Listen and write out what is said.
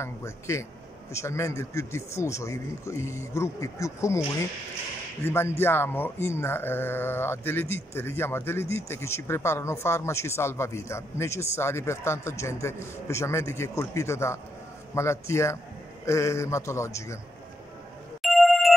Sangue che, specialmente il più diffuso, i gruppi più comuni, li mandiamo a delle ditte, li diamo a delle ditte che ci preparano farmaci salvavita necessari per tanta gente, specialmente chi è colpito da malattie ematologiche.